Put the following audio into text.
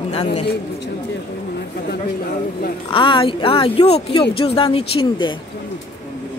Anne. Değil, bu çantaya koyma, arkadan böyle alırlar. Aa, yok yok, cüzdan içinde.